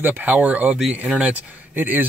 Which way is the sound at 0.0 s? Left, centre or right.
Right.